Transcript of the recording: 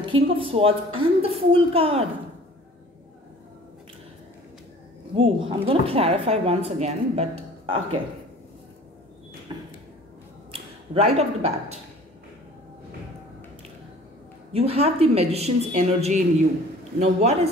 King of Swords and the Fool card. Woo, I'm going to clarify once again, but okay. Right off the bat, you have the Magician's energy in you. Now, what is